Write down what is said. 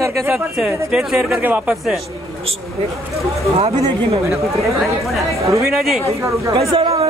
Sir के साथ stage share करके वापस से। आप भी देखिए मैम। रुबीना जी। कैसा रहा?